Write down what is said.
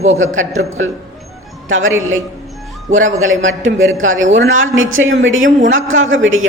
போக கற்றுக்கொள், தவறில்லை. உறவுகளை மட்டும் வெறுக்காதே. ஒரு நாள் நிச்சயம் விடியும், உனக்காக விடியும்.